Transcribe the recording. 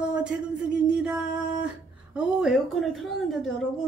최금숙입니다. 에어컨을 틀었는데도 여러분.